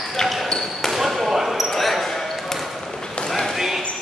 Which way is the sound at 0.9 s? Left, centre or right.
Centre.